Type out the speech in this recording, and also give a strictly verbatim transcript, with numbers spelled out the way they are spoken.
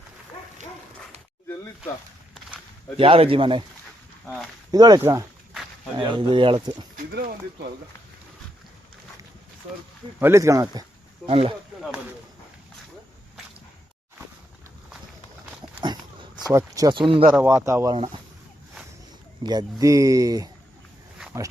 ಎಲ್ಲಿತ್ತ? ಯಾರ ಅಜ್ಜಿ ಮನೆ? ಇದೊಳೆ ಕಣ, ಇದು ಹೇಳತ್ತು. ಇದ್ರ ಒಂದಿತ್ತು ಅಲ್ದ. ಒಲ್ಲಿತ್ ಕಣ ಮತ್ತೆ ಅಲ್ಲ. ಸ್ವಚ್ಛ ಸುಂದರ ವಾತಾವರಣ, ಗೆದ್ದಿ.